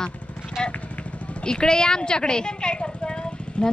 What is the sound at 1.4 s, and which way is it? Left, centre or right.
Speech, centre.